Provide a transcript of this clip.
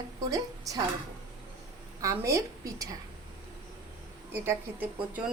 করে ছাড়বো। আমের পিঠা, এটা খেতে প্রচণ্ড।